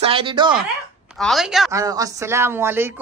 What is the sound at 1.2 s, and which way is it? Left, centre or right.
A woman's voice, centre.